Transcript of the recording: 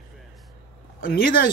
Neither